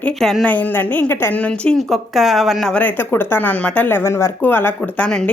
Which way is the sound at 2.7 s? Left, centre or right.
Left.